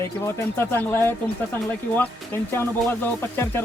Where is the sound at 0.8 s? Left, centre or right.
Left.